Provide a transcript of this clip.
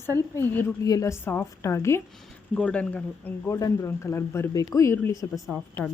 ಸ್ವಲ್ಪ ಈರುಳ್ಳಿ ಎಲ್ಲ ಸಾಫ್ಟಾಗಿ golden brown colour ಬರಬೇಕು. ಈರುಳ್ಳಿ ಸ್ವಲ್ಪ ಸಾಫ್ಟಾಗಿ.